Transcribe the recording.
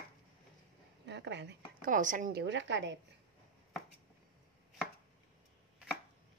Đó các bạn thấy, có màu xanh dữ rất là đẹp.